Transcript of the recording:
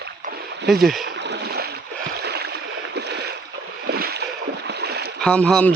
এই যে হাম হাম।